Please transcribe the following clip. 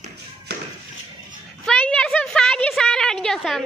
Fine, sir, fine, sir, हट जाओ सामने।